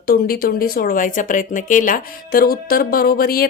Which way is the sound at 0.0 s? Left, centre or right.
Left.